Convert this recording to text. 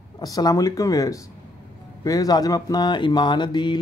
अस्सलाम वालेकुम व्यूअर्स, आज हम अपना ईमान अदील।